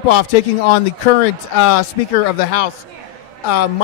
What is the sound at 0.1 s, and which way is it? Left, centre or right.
Speech, left.